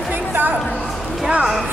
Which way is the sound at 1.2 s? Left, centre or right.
Centre.